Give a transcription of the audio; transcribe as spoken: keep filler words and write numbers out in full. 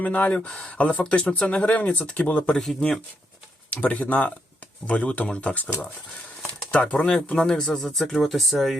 Номіналів, але фактично це не гривні, це такі були перехідні, перехідна валюта, можна так сказати. Так, про них, на них за- зациклюватися.